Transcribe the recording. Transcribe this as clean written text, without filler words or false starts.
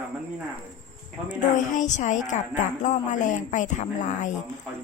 โดยให้ใช้กับดักล่อแมลงไปทำลาย